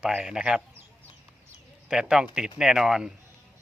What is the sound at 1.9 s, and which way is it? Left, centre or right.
Speech, centre.